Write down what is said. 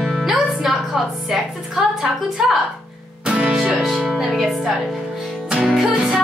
No, it's not called sex, it's called Taku Talk. Shush, let me get started. Taku.